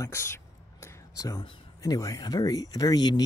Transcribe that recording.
So anyway, a very, very unique.